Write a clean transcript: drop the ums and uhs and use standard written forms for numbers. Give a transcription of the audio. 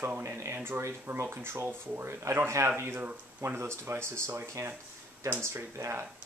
iPhone and Android remote control for it. I don't have either one of those devices, so I can't demonstrate that.